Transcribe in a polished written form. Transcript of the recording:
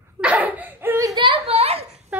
Was that fun?